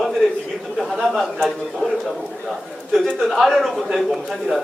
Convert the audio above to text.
당원들의 비밀투표 하나만 가지고는 좀 어렵다고 봅니다. 근데 어쨌든 아래로부터의 공천이라는.